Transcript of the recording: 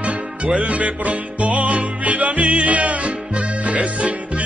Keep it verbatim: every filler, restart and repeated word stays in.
Vuelve pronto, vida mía, que sin ti.